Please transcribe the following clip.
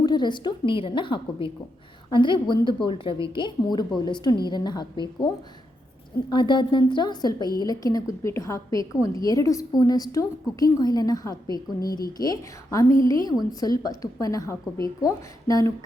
3ರಷ್ಟು ನೀರನ್ನು ಹಾಕೋಬೇಕು. ಅಂದರೆ ಒಂದು ಬೌಲ್ ರವೆಗೆ 3 ಬೌಲಷ್ಟು ನೀರನ್ನು ಹಾಕಬೇಕು. ಅದಾದ ನಂತರ ಸ್ವಲ್ಪ ಏಲಕ್ಕಿನ ಗುದ್ಬಿಟ್ಟು ಹಾಕಬೇಕು. ಒಂದು 2 ಸ್ಪೂನಷ್ಟು ಕುಕ್ಕಿಂಗ್ ಆಯಿಲನ್ನು ಹಾಕಬೇಕು ನೀರಿಗೆ. ಆಮೇಲೆ ಒಂದು ಸ್ವಲ್ಪ ತುಪ್ಪನ ಹಾಕೋಬೇಕು. ನಾನು.